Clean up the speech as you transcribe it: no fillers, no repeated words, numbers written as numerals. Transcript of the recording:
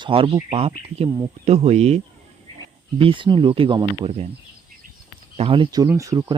সর্বপাপ থেকে মুক্ত হয়ে বিষ্ণু লোকে গমন করবেন। তাহলে চলুন শুরু করা।